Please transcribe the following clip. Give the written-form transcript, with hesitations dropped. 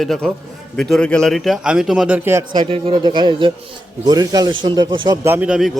দেখো ভিতরের গ্যালারিটা আমি তোমাদেরকে এক সাইডে করে দেখাই। এই যে ঘড়ির কালেকশন দেখো, সব দামি দামি।